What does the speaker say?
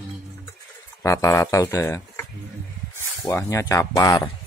Rata-rata udah ya. Kuahnya capar.